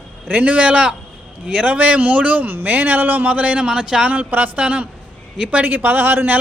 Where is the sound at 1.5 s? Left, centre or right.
Right.